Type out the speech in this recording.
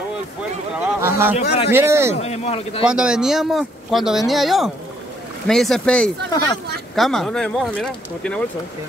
Ajá. Mire, cuando venía yo, me dice Pey, cama. No, no se moja, mira, como tiene bolso.